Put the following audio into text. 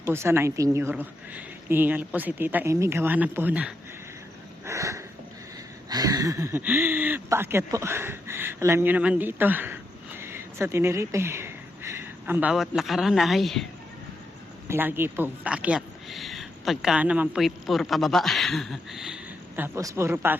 Po sa 19 euro. Hihingal po si Tita Emmy, gawa na po na. Paakyat po. Alam nyo naman dito sa Tenerife, ang bawat lakaran ay lagi po paakyat. Pagka naman po puro pababa. Tapos puro paakyat.